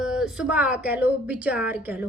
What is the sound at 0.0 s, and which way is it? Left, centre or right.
Speech, centre.